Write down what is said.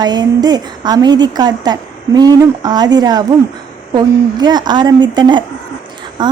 பயந்து அமைதி காத்தான். மீனும் ஆதிராவும் பொங்க ஆரம்பித்தனர்.